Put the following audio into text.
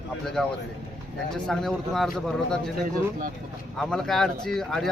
आपल्या गावातले, यांच्या सांगण्यावरून अर्ज भरला होता, जेणेकरून आम्हाला काय अडची.